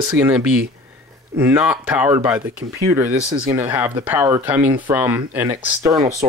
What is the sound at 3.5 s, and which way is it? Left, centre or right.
Speech, centre.